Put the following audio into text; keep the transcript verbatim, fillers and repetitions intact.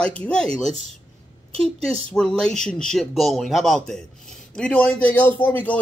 Like you, hey, let's keep this relationship going. How about that? If you do anything else for me, go